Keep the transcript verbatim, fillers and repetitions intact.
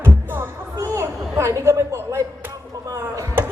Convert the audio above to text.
บอกเขาสิ ไอ้นี่ก็ไม่บอกไล่ปั้มเขามา